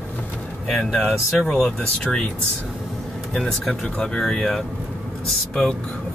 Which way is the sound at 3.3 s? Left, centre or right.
Centre.